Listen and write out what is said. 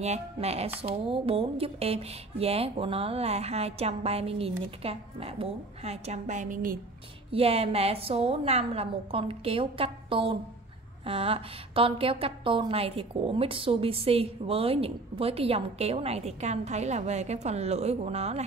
Nha. Mã số 4 giúp em, giá của nó là 230.000 nha các anh. Mã 4 230.000. Và mã số 5 là một con kéo cắt tôn. Con kéo cắt tôn này thì của Mitsubishi. Với cái dòng kéo này thì các anh thấy là về cái phần lưỡi của nó này.